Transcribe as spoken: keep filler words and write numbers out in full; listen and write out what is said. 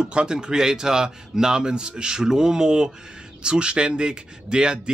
Content Creator namens Shlomo zuständig, der